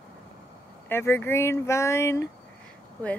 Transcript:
Evergreen vine with